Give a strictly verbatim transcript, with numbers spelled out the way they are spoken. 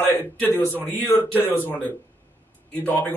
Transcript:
ഒറ്റ ദിവസം കൊണ്ട്, ഈ ഒറ്റ ദിവസം കൊണ്ട് ഈ ടോപ്പിക്.